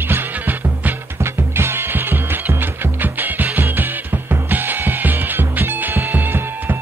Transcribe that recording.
(no speech)